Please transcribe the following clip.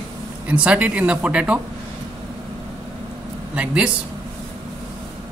Insert it in the potato like this.